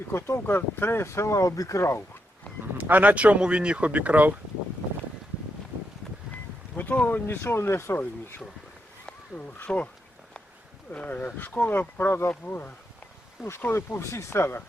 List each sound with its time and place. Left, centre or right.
0.1 s speech: left
1.8 s speech: left
2.7 s speech: right
6.7 s speech: left
7.4 s speech: left
9.6 s speech: left
10.9 s speech: left